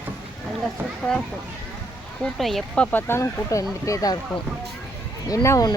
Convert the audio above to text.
நல்லா சூப்பராக இருக்கும். கூட்டம் எப்போ பார்த்தாலும் கூட்டம் இருந்துகிட்டே தான் இருக்கும். என்ன ஒன்று.